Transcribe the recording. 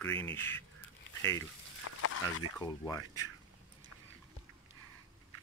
Greenish, pale, as we call white.